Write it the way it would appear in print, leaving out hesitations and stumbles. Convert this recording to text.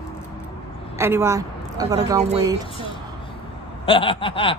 Anyway, I gotta go and weed.